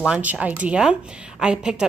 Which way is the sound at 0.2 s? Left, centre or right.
Right.